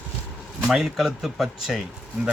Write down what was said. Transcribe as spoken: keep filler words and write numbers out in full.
மயில் கழுத்து பச்சை. இந்த.